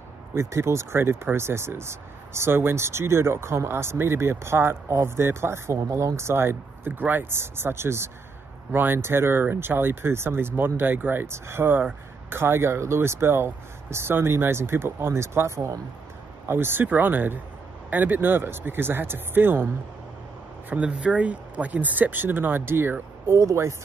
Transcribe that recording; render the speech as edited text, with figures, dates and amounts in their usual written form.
with people's creative processes. So when Studio.com asked me to be a part of their platform alongside the greats such as Ryan Tedder and Charlie Puth, some of these modern day greats, Her, Kygo, Louis Bell, there's so many amazing people on this platform. I was super honored and a bit nervous because I had to film from the very inception of an idea all the way